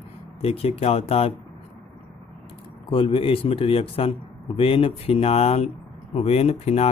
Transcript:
देखिए क्या होता है Kolbe Schmitt reaction. When phenol.